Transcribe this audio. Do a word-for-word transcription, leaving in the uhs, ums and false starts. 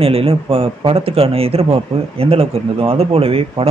நிலையில் ப படத்துக்கான எதிர்பார்ப்பு எந்த அளவுக்கு இருந்ததோ அது போலவே படம்.